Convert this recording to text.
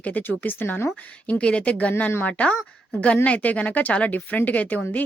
అయితే చూపిస్తున్నాను. ఇంక ఇదైతే గన్ అనమాట. గన్ అయితే గనక చాలా డిఫరెంట్గా అయితే ఉంది.